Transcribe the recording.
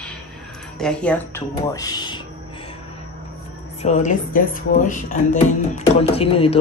They're here to wash. So let's just wash and then continue with.